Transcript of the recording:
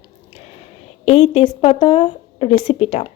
এই তেজপাতা রেসিপিটা।